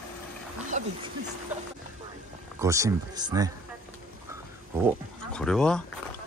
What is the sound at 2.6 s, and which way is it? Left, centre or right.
Speech, centre.